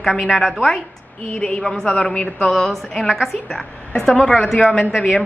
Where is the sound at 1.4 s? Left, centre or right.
Centre.